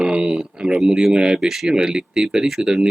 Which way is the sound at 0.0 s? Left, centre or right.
Centre.